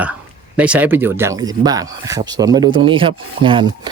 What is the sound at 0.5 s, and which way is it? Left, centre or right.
Speech, centre.